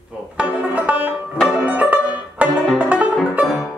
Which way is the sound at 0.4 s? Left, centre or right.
Centre.